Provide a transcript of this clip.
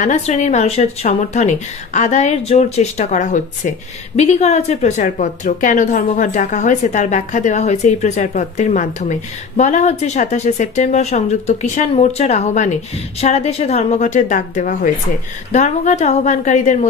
নানা শ্রেণীর মানুষের সমর্থনে আদায়ের জোর চেষ্টা করা হচ্ছে। বিলি করা হচ্ছে প্রচারপত্র। কেন ধর্মঘট ডাকা হয়েছে তার ব্যাখ্যা দেওয়া হয়েছে এই প্রচারপত্রের মাধ্যমে। বলা হচ্ছে 27শে সেপ্টেম্বর সংযুক্ত কিষাণ মোর্চার আহ্বানে সারা দেশে ধর্মঘটের ডাক দেওয়া হয়েছে। ধর্মঘট আহ্বানকারীদের।